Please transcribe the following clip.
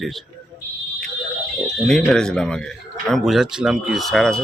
উনিই মেরেছিল আমাকে। আমি বোঝাচ্ছিলাম কি স্যার আছে।